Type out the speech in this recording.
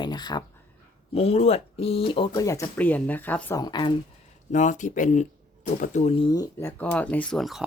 นะครับ มุ้งลวดนี้โอ๊ตก็อยากจะเปลี่ยนนะครับ2อันเนาะที่เป็นตัวประตูนี้แล้วก็ในส่วนของ